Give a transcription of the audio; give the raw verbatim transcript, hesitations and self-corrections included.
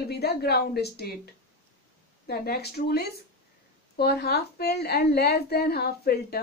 Be the ground state. The next rule is for half filled and less than half filled.